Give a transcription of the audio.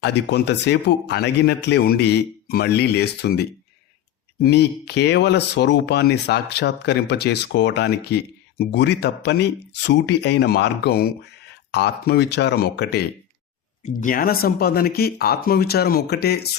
అది కొంతసేపు అణగినట్లే ఉండి మళ్ళీ లేస్తుంది. నీ కేవల స్వరూపాన్ని సాక్షాత్కరింపచేసుకోవటానికి గురి తప్పని సూటి అయిన మార్గం ఆత్మవిచారం ఒక్కటే. జ్ఞాన సంపాదనకి ఆత్మవిచారం ఒక్కటే.